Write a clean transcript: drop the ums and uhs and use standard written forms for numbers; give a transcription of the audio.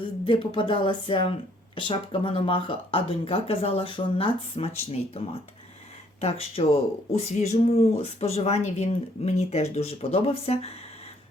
Де попадалася шапка Мономаха, а донька казала, що надсмачний томат. Так що у свіжому споживанні він мені теж дуже подобався.